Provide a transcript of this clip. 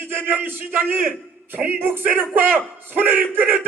이재명 시장이 종북 세력과 손을 끊을.